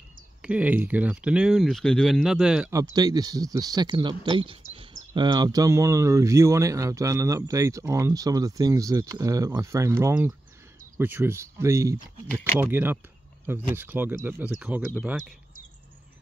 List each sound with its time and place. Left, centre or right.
0.4 s speech: centre
2.7 s speech: centre